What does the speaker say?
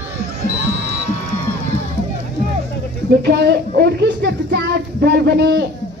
निकै उत्कृष्ट टचआउट बल पनि।